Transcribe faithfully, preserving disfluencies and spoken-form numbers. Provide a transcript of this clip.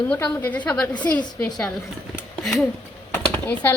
মোটামুটি এটা সবার কাছে স্পেশাল। এই।